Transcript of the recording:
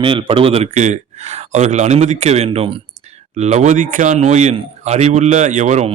மேல் படுவதற்கு அவர்கள் அனுமதிக்க வேண்டும். லவோதிக்கேயா நோயின் அறிவுள்ள எவரும்.